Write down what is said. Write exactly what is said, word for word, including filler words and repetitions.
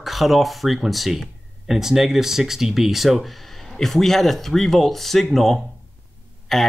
Cutoff frequency, and it's negative six D B. So if we had a three volt signal at